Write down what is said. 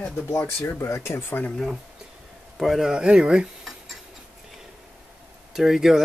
I had the blocks here, but I can't find them now. But anyway, there you go.